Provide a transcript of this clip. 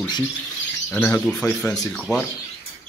كلشي. أنا هادو ال Five Fancy الكبار.